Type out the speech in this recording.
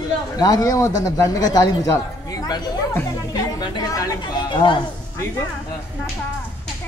నాకేమవుతుందన్న, బెండకాయ తాలింపు చాలు. మీకు బెండకాయ తాలింపా? మీకు?